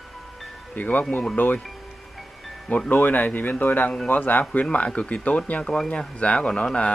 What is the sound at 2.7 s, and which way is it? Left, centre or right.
Speech, left.